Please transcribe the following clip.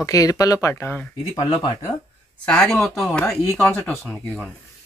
Okay, ఇది పల్లో పాట. ఇది పల్లో పాట. శారీ మొత్తం కూడా ఈ కాన్సెప్ట్ వస్తుంది. ఇదిగోండి.